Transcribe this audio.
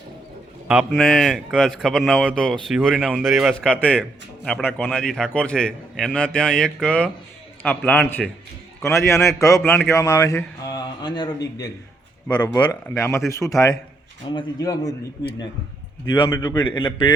આપને કદાચ ખબર ના હોય તો શિહોરીના ઉંદરીવાસ ખાતે આપણા કોનાજી ઠાકોર છે, એમના ત્યાં એક આ પ્લાન્ટ છે. કોનાજી, આને કયો પ્લાન્ટ કહેવામાં આવે છે? અનએરોબિક બેગ. બરોબર. અને આમાંથી શું થાય? આમાંથી જીવામૃત લિક્વિડ નાખે. જીવામૃત લિક્વિડ એટલે.